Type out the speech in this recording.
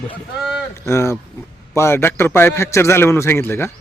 Doctor पाय fracture झाले म्हणून सांगितलं का?